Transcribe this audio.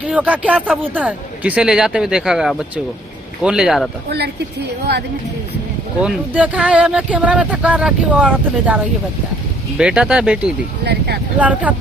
का क्या सबूत है? किसे ले जाते हुए देखा गया बच्चे को? कौन ले जा रहा था? वो लड़की थी, वो आदमी थी उसमें। कौन देखा है हमें कैमरा में तो कह रहा कि वो औरत ले जा रही है बच्चा। बेटा था बेटी थी? लड़का था। लड़का।